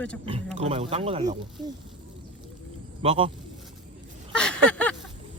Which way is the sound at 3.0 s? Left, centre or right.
Centre.